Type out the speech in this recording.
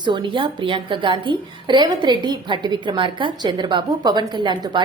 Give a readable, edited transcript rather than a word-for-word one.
సోనియా, ప్రియాంక గాంధీ, రేవంత్ రెడ్డి, భట్టి విక్రమార్క, చంద్రబాబు, పవన్ కళ్యాణ్ తో పాటు.